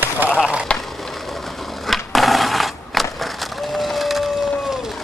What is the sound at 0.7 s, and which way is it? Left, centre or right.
Vehicle, left.